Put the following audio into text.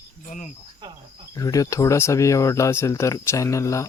Video थोडासा बी आवडला असेल तर चॅनलला.